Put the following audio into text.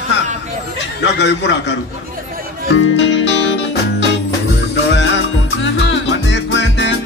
No Ngai mũrakaru. Wendo yakwa. Nĩkwendete.